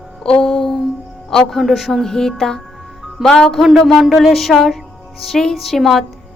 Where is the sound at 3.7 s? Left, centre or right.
Centre.